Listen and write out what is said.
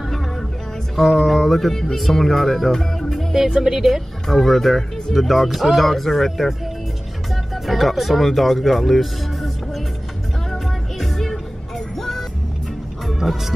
Oh, look at this. Someone got it though. Somebody did? Over there. The dogs are right there. Someone's dogs got loose. That's